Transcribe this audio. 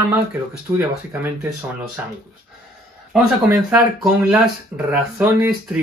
Que lo que estudia básicamente son los ángulos. Vamos a comenzar con las razones.